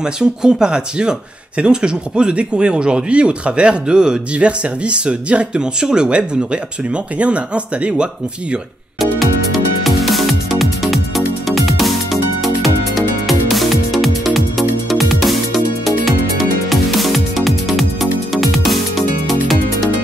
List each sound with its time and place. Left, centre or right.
0.0 s speech: centre
9.0 s music: centre